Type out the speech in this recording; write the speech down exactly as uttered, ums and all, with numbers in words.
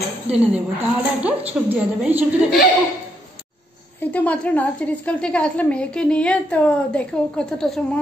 ঢেলে দেবো, তাহলে একটা সবজি হয়ে যাবে। এই সবজিটা খেতে খুব। এই তো মাত্র নার্সারি স্কুল থেকে আসলাম মেয়েকে নিয়ে, তো দেখো কতটা সময়।